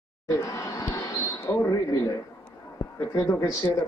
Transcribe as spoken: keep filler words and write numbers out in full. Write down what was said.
Orribile. E credo che sia la